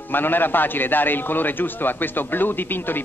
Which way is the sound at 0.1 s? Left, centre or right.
Left.